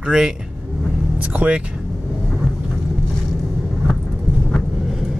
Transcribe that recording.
Great. It's quick.